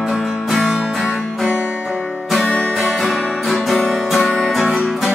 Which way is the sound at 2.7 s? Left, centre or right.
Centre.